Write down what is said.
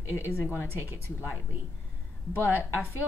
isn't going to take it too lightly. But I feel